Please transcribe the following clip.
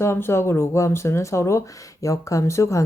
함수하고 로그 함수는 서로 역함수.